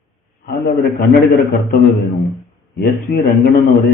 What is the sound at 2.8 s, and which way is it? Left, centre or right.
Speech, left.